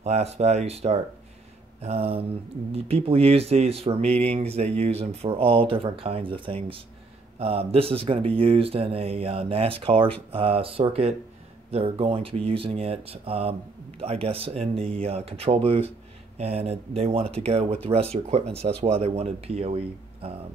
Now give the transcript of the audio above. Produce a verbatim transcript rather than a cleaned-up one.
Last value start. Um, people use these for meetings. They use them for all different kinds of things. Um, this is gonna be used in a, uh, NASCAR uh, circuit. They're going to be using it, um, I guess, in the uh, control booth, and it, they want it to go with the rest of their equipment, so that's why they wanted P O E. Um,